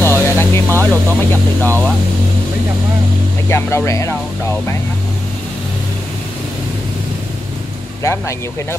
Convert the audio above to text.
Người đăng ký mới luôn tốn mấy trăm tiền đồ á. Mấy trăm á. Mấy trăm đâu rẻ đâu, đồ bán mắc. Đám này nhiều khi nó.